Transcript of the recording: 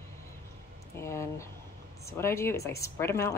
And so what I do is I spread them out.